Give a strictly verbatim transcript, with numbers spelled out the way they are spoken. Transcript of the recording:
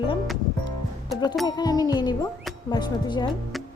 তো প্রথমে এখানে আমি নিয়ে নিব বাসমতি চাল।